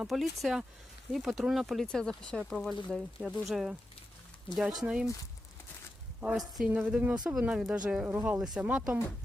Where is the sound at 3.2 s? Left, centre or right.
Centre.